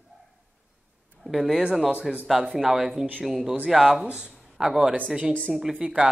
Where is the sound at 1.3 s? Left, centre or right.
Centre.